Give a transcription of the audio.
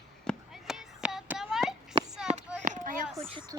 Алиса, давай. А я хочу тут.